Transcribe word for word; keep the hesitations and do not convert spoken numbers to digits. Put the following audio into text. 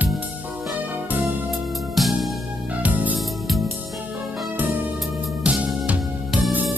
(no speech)